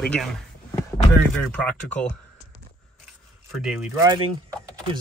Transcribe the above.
Again, very, very practical for daily driving. Here's